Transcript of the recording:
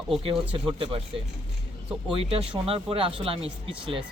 ওকে হচ্ছে ধরতে পারছে। তো ওইটা শোনার পরে আসলে আমি স্পিচলেস।